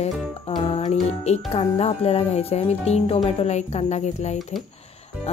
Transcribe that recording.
आणि एक कांदा आपल्याला घ्यायचा आहे. मी 3 टोमॅटोला एक कांदा घेतला इथे.